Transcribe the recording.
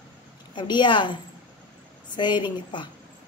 அப்படியா? சரிங்கப்பா.